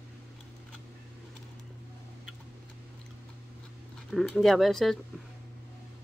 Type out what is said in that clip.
Y a veces.